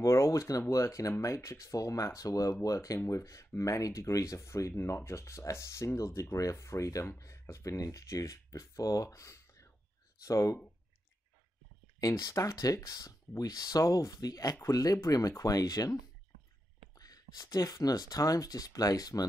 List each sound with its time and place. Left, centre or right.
0.0 s speech: left
12.0 s speech: left
17.0 s speech: left